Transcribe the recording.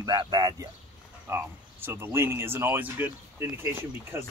That bad yet. So the leaning isn't always a good indication because